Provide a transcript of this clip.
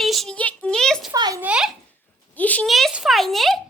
Jeśli nie jest fajny,